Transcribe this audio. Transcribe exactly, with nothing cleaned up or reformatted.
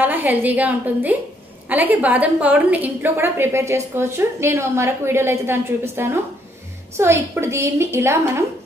హెల్తీగా ఉంటుంది. అలాగే బాదం పౌడర్ని ఇంట్లో కూడా ప్రిపేర్ చేసుకోవచ్చు. నేను మరొక వీడియోలో అయితే దాన్ని చూపిస్తాను. సో ఇప్పుడు దీన్ని ఇలా మనం